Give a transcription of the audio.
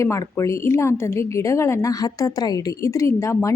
ಮಾಡ್ಕೊಳ್ಳಿ, ಇಲ್ಲ ಅಂತಂದರೆ ಗಿಡಗಳನ್ನು ಹತ್ತತ್ರ ಇಡಿ. ಇದರಿಂದ ಮಣ್ಣು.